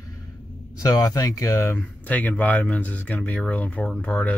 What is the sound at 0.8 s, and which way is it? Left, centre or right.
Speech, left.